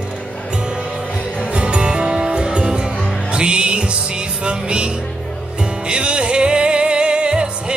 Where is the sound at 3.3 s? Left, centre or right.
Right.